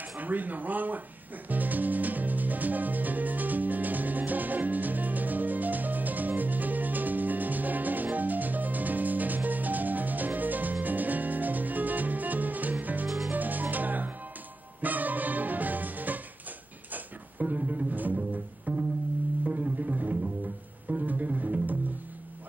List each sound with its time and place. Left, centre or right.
0.2 s speech: right
1.5 s music: right
16.9 s double bass: right
19.4 s music: right